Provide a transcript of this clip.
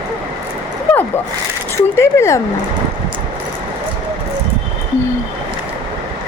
বাবা, শুনতেই পেলাম না। হুম।